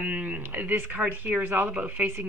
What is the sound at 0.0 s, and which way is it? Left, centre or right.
A woman's voice, right.